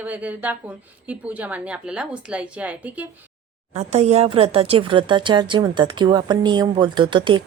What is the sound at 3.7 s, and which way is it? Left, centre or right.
Speech, right.